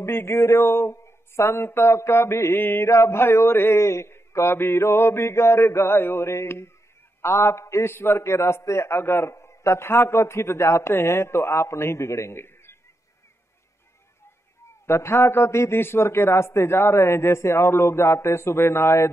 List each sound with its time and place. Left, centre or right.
0.0 s a man's voice: left
2.9 s a man's voice: left
14.9 s a man's voice: left